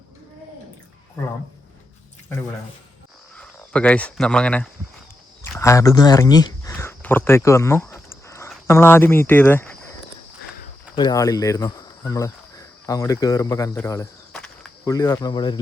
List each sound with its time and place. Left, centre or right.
3.3 s speech: centre
5.4 s a sound: centre
10.9 s speech: centre